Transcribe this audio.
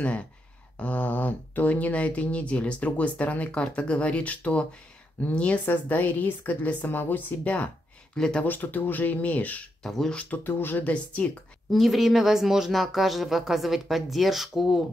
То не на этой неделе. С другой стороны, карта говорит, что не создай риска для самого себя, для того, что ты уже имеешь, того, что ты уже достиг. Не время, возможно, оказывать поддержку.